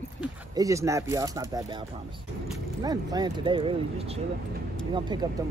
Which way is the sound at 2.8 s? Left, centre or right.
Centre.